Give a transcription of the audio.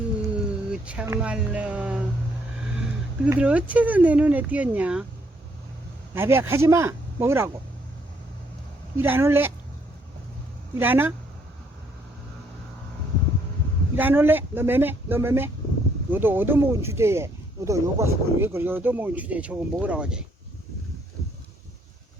참말로. 너희들 어째서 내 눈에 띄었냐? 나비야, 가지마. 먹으라고. 일 안 올래? 일 안 와? 일 안 올래? 너 매매? 너 매매? 너도 얻어먹은 주제에, 너도 요가서 왜 그래? 얻어먹은 주제에 저거 먹으라고 하지.